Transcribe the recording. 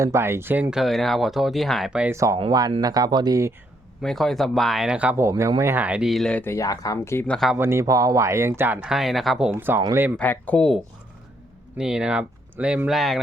ไปเช่นเคยนะครับ ขอโทษที่หายไป 2 วันนะครับ พอดีไม่ค่อยสบายนะครับ ผมยังไม่หายดีเลยแต่อยากทำคลิปนะครับ วันนี้พอไหวยังจัดให้นะครับ ผม2เล่มแพ็คคู่ นี่นะครับ เล่มแรก